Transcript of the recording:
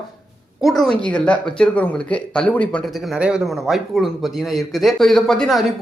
கூட்டுறவு வங்கிகளில் வச்சிருக்கிறவங்களுக்கு தள்ளுபடி பண்ணுறதுக்கு நிறைய விதமான வாய்ப்புகள் வந்து பார்த்தீங்கன்னா இருக்குது. ஸோ இதை பற்றின அறிவிப்பு.